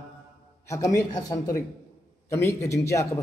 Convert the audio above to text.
Ha ka miet 15 tarik ka mih ka jingjia kaba.